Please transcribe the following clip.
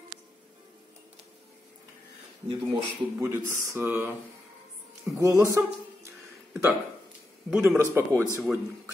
Не думал, что тут будет с голосом. Итак, будем распаковывать сегодня.